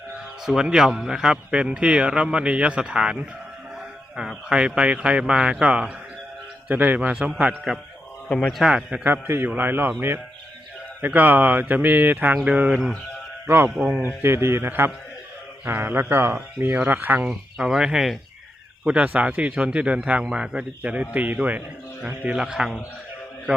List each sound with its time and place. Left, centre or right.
0.4 s a man's voice: centre
7.7 s a man's voice: centre
8.3 s speech: centre
8.6 s a man's voice: centre
9.2 s speech: right
11.0 s a man's voice: right
13.5 s speech: right
14.0 s speech: right
17.2 s speech: centre
18.9 s a man's voice: centre